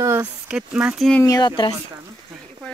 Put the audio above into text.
Los que más tienen miedo atrás.